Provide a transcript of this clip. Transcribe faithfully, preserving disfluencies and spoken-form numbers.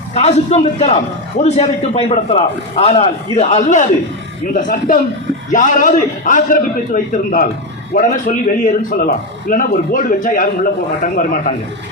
காசுக்கும் விற்கலாம், பொது சேவைக்கும் பயன்படுத்தலாம். ஆனால் இது அல்ல. அது இந்த சட்டம் யாராவது ஆக்கிரமிப்பு வைத்திருந்தால் உடனே சொல்லி வெளியேறுன்னு சொல்லலாம். இல்லைன்னா ஒரு போர்டு வச்சா யாரும் உள்ள போக மாட்டாங்க, வரமாட்டாங்க.